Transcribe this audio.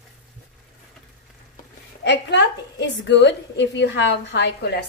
Eggplant is good if you have high cholesterol.